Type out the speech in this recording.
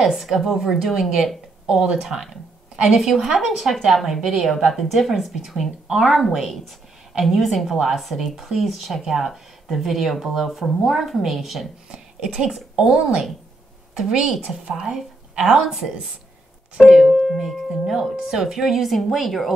Risk of overdoing it all the time. And if you haven't checked out my video about the difference between arm weight and using velocity, please check out the video below for more information. It takes only 3 to 5 ounces to make the note. So if you're using weight, you're